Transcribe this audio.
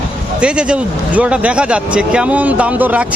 তো এই যে জোড়াটা দেখা যাচ্ছে, কেমন দাম দর রাখছে?